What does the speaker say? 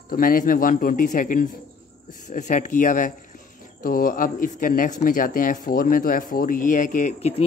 तो मैंने इसमें 120 सेकंड सेट किया हुआ है। तो अब इसका नेक्स्ट में जाते हैं F4 में। तो F4 ये है कि कितनी।